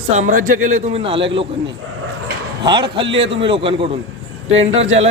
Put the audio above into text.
साम्राज्य केले तुम्ही नालायक लोकांनी, हाड खाल्ली आहे तुम्ही लोकांकडून. टेंडर ज्याला.